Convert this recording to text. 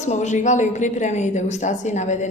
Smo uživali u pripremi i degustaciji navedenih.